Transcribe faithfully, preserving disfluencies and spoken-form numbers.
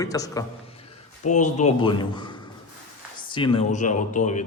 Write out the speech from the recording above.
Витяжка. По оздобленню стіни вже готові.